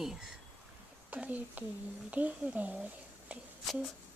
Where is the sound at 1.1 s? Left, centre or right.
Right.